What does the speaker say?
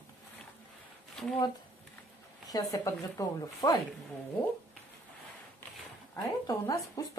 Вот. Сейчас я подготовлю фольгу. А это у нас пусть